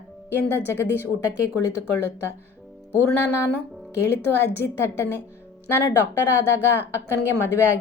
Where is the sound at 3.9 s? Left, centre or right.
Left.